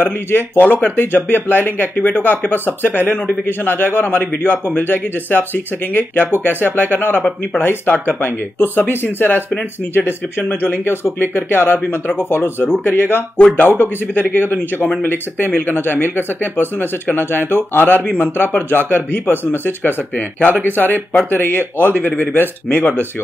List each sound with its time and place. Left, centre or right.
0.0 s speech: left